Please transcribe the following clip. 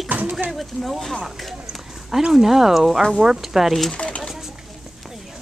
Cool guy with the mohawk. I don't know. Our warped buddy. Wait, let's ask.